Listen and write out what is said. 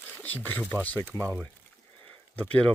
Taki grubasek mały. Dopiero.